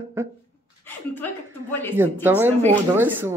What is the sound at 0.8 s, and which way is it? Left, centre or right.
Speech, centre.